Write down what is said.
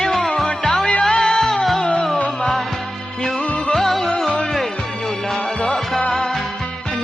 တောင်ရောမှာမြူကိုတွေညိုလာသောအခါ။